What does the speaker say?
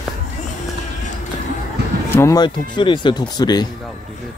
엄마의 독수리 있어요, 독수리. 우리가 우리를.